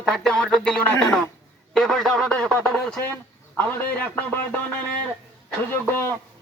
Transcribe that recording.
থাকতে আমার দিল না কেন? এরপর আপনাদের কথা বলছেন আমাদের ১ নম্বর উন্নয়নের সুযোগ্য।